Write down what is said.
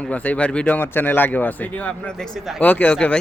এই ভাইয়ের ভিডিও আমার চ্যানেল আগেও আছে। ভিডিও আপনারা দেখছি তো। ওকে ওকে ভাই।